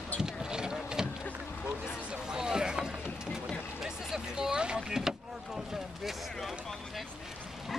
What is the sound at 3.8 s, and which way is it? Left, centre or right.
Vehicle, centre.